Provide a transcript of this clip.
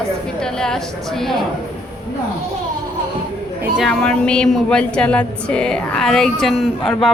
হসপিটালে আসছি। এই যে আমার মেয়ে মোবাইল চালাচ্ছে, আর একজন ওর বাবা।